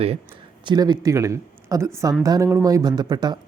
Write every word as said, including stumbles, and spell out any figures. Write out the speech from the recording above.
ചില വ്യക്തികളിൽ അത് സന്താനങ്ങളുമായി ബന്ധപ്പെട്ട.